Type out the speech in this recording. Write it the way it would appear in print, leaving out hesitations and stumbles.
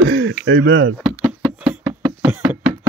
Amen.